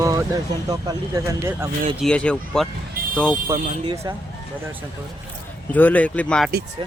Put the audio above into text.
દર્શન તો કરી લીધા છે અંદર. અમે જઈએ છીએ ઉપર, તો ઉપર મંદિર છે, તો દર્શન તો જોઈ લો, એકલી માટી જ છે.